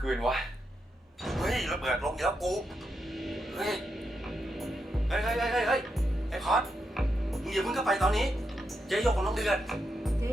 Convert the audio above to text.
คืนวะ เฮ้ยระเบิดลงเดี๋ยวกู เฮ้ย เฮ้ยเฮ้ยเฮ้ยเฮ้ยเฮ้ยไอ้พอดมึงอย่าเพิ่งเข้าไปตอนนี้ เจ๊หยกกำลังเดือด